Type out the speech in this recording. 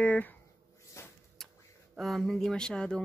Hindi masyadong